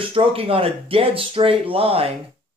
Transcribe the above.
Stroking on a dead straight line.